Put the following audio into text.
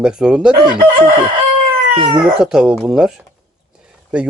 Zorunda değiliz. Çünkü biz yumurta tavuğu bunlar. Ve